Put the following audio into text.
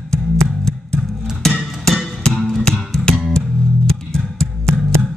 (no speech)